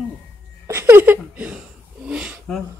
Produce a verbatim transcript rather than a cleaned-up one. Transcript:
Huh?